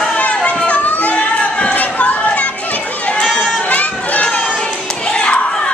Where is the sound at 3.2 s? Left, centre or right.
Centre.